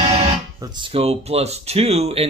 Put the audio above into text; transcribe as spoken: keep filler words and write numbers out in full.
Let's go plus two and